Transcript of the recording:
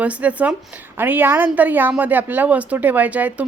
व्यवस्थित असं. आणि यानंतर यामध्ये आपल्याला वस्तू ठेवायच्या आहेत.